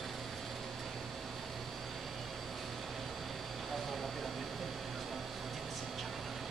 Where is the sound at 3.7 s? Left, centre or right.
Centre.